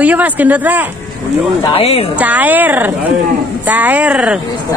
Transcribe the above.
Iya Mas Gendut rek. Cair. Cair. Cair.